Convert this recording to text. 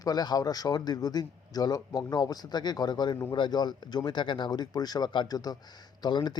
ফলে হাওড়া শহর দীর্ঘদিন জলমগ্ন অবস্থা থাকে, ঘরে ঘরে নোংরা জল জমে থাকে, নাগরিক পরিষেবা কার্যত তলানিতে।